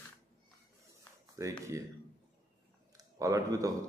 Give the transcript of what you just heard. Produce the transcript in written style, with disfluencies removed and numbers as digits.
देखिए पलट भी तो।